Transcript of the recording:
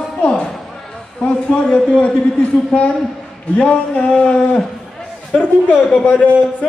Sport. Sport iaitu aktiviti sukan yang terbuka kepada